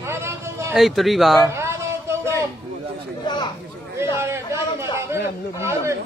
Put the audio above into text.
8-3ပါ။